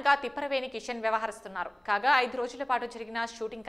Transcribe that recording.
తిప్పరవేణి కిషన్ వ్యవహరిస్తున్నారు. కాగా 5 రోజుల పాటు జరిగిన షూటింగ్.